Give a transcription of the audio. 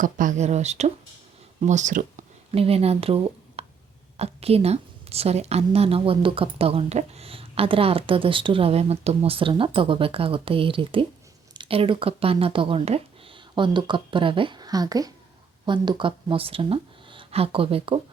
Cup ಆಗಿರುವಷ್ಟು ಮೊಸರು. ನೀವೇನಾದರೂ ಅಕ್ಕಿನ ಸಾರಿ ಅನ್ನನ 1 ಕಪ್ ತೊಗೊಂಡ್ರೆ ಅದರ ಅರ್ಧದಷ್ಟು ರವೆ ಮತ್ತು ಮೊಸರನ್ನ ತೊಗೋಬೇಕಾಗುತ್ತೆ. ಈ ರೀತಿ 2 ಕಪ್ ಅನ್ನ ತೊಗೊಂಡ್ರೆ 1 ಕಪ್ ರವೆ ಹಾಗೆ 1 ಕಪ್ ಮೊಸರನ್ನ ಹಾಕ್ಕೋಬೇಕು.